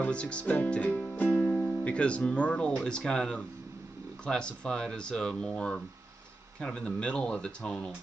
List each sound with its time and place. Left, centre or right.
0.0 s speech: centre